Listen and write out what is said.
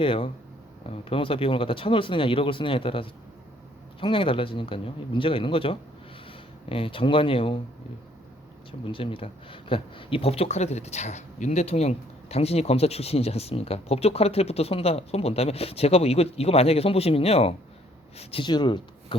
해요. 변호사 비용을 갖다 1,000억을 쓰느냐 1억을 쓰느냐에 따라서 형량이 달라지니까요. 문제가 있는 거죠. 예, 정관예우 참 문제입니다. 그러니까 이 법조 카르텔 때, 자, 윤 대통령 당신이 검사 출신이지 않습니까? 법조 카르텔부터 손 본 다음에 제가 뭐 이거 만약에 손 보시면요, 지지율.